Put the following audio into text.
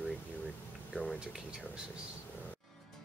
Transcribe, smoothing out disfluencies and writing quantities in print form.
You would go into ketosis.